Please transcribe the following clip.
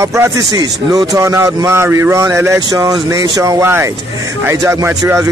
Malpractices, low turnout, man rerun elections nationwide. Hijack materials.